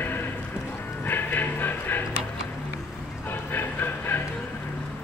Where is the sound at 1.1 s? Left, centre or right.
Left.